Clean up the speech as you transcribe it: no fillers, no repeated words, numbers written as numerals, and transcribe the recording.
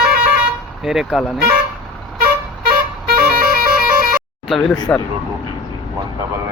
వేరే కాలనీ అట్లా పిలుస్తారు.